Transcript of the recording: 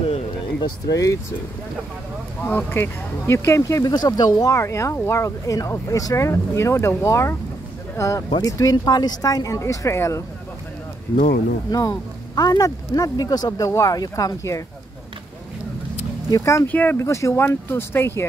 In the streets. Okay. You came here because of the war, yeah? War of Israel. You know the war What? Between Palestine and Israel. No. No. Ah, not because of the war you come here. You come here because you want to stay here.